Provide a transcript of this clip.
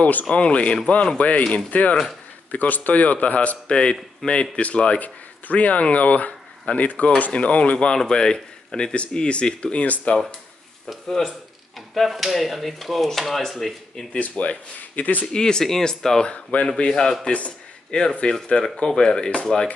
Goes only in one way in there, because Toyota has made this like triangle and it goes in only one way, and it is easy to install. But first in that way, and it goes nicely in this way. It is easy install when we have this air filter cover is like.